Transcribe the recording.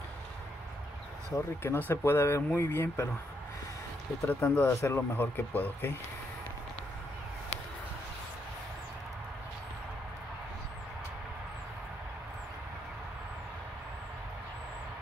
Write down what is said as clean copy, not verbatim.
Sorry que no se pueda ver muy bien, pero estoy tratando de hacer lo mejor que puedo, ¿ok?